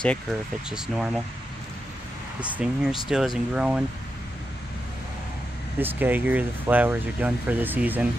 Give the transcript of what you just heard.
Sick or if it's just normal. This thing here still isn't growing. This guy here, the flowers are done for the season.